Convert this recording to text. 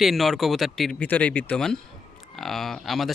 এই নর কবুতরটির ভিতরেই বিদ্যমান। আমাদের।